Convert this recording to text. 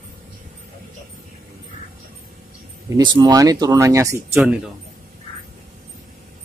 Ini semua ini turunannya si John itu.